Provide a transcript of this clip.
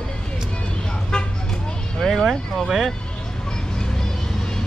Where are you going? Over here?